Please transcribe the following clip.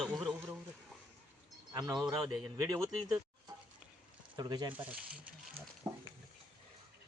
ઉભરો ઉભરો ઉભરો, આમનો ઉભરાવ દે. વિડીયો ઉતરી લીધો થોડું ગજાન પર.